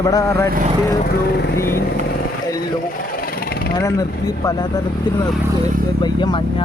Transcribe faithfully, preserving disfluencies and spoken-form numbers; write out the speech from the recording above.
ഇവിടെ red, blue, green, yellow അങ്ങനെ നിർത്തി പലതരത്തിൽ നിർത്തി. വലിയ മഞ്ഞ.